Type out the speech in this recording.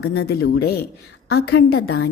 ന്നതിലൂടെ അഖണ്ഡദാനി.